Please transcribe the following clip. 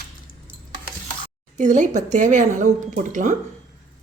இதில் இப்போ தேவையான அளவு உப்பு போட்டுக்கலாம்.